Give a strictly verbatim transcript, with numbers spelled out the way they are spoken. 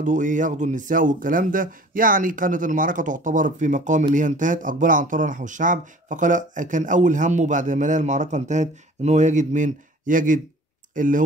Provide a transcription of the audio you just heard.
إيه ياخدوا النساء والكلام ده. يعني كانت المعركة تعتبر في مقام اللي هي انتهت. اقبل عنترة نحو الشعب، فقال كان أول همه بعد ما لقى المعركة انتهت ان هو يجد مين؟ يجد اللي هو.